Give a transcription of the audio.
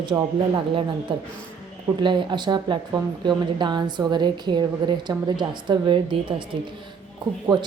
जॉबला लागल्यानंतर कुठल्याही अशा प्लॅटफॉर्म किंवा म्हणजे डान्स वगैरे, खेळ वगैरे ह्याच्यामध्ये जास्त वेळ देत असतील, खूप क्वचित.